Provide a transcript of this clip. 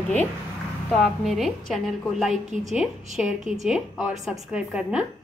लगे तो आप मेरे चैनल को लाइक कीजिए, शेयर कीजिए और सब्सक्राइब करना।